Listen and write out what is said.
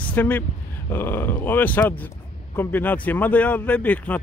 Recite mi, ove sad kombinacije, mada ja ne bih na